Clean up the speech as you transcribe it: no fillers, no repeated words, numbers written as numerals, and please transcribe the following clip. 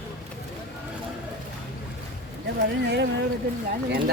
എന്റെ പറയുന്ന നേരെ.